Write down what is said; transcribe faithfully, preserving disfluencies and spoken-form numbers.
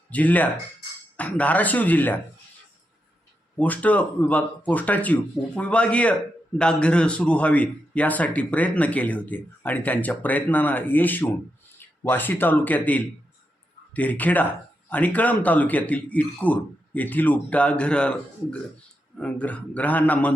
जिल्ह्यात, धाराशिव जिल्ह्यात पोस्ट विभाग पोस्टाची उपविभागीय डाकघरं सुरू व्हावीत यासाठी प्रयत्न केले होते आणि त्यांच्या प्रयत्नांना यश येऊन वाशी तालुक्यातील तेरखेडा आणि कळंब तालुक्यातील इटकूर येथील उपडाकघर ग्रह ग्रहांना मन.